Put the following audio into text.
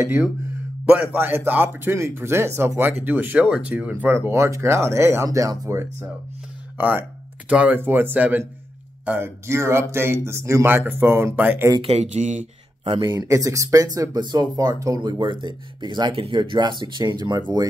Do. But if the opportunity presents itself where I could do a show or two in front of a large crowd, hey, I'm down for it. So, all right, Guitar Boy 417, gear update, this new microphone by AKG. I mean, it's expensive, but so far totally worth it because I can hear drastic change in my voice.